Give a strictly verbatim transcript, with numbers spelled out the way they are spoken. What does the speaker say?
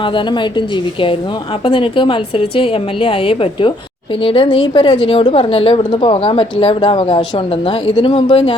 സമാധാനമായിട്ടും ജീവിക്കായിരുന്നു. അപ്പം നിനക്ക് മത്സരിച്ച് M L A ആയേ പറ്റൂ. പിന്നീട് നീ ഇപ്പോൾ രജനിയോട് പറഞ്ഞല്ലോ ഇവിടുന്ന് പോകാൻ പറ്റില്ല, ഇവിടെ അവകാശമുണ്ടെന്ന്. ഇതിനു മുമ്പ് ഞാൻ.